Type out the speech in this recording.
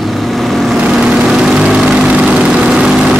(no speech)